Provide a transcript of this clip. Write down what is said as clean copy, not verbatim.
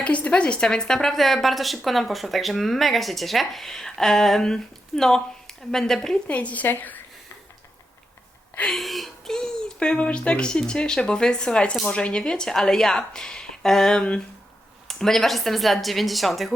Jakieś 20, więc naprawdę bardzo szybko nam poszło, także mega się cieszę. No, będę Britney dzisiaj. Powiem wam, że tak się cieszę, bo wy, słuchajcie, może i nie wiecie, ale ja, ponieważ jestem z lat 90.,